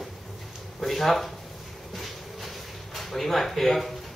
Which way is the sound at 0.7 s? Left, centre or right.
Centre.